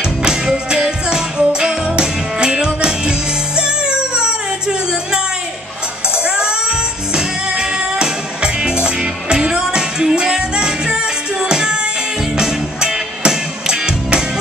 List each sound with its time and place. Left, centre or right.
0.0 s music: centre